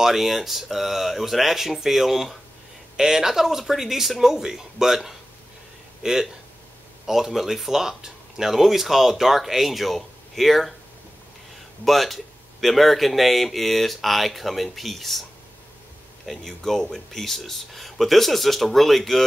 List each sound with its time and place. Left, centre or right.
0.0 s speech: centre
11.8 s speech: centre
16.3 s speech: centre